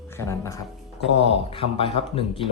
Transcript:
แค่นั้นนะครับ ก็ทำไปครับ 1กิโล